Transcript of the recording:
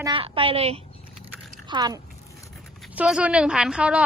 นะไปเลย ผ่าน 001 ผ่านเข้ารอบ